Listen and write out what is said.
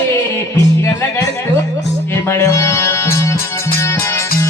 પિંગલગઢ તો મળ્યો.